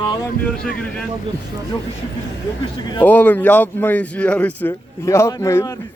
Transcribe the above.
Sağlam bir yarışa gireceğiz. Yokuş çıkacağız. Oğlum yapmayın şu yarışı. Yapmayın.